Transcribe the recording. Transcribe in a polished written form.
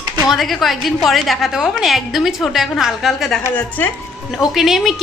তোমাদেরকে কয়েকদিন পরে দেখাতে পারবো, মানে একদমই ছোট, এখন হালকা হালকা দেখা যাচ্ছে। ওকে নিয়ে আমি।